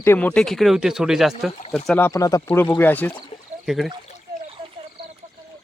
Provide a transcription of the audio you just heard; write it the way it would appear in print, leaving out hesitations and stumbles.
ते मोठे खेकडे होते थोडे जास्त. तर चला, आपण आता पुढे बघूया असेच खेकडे.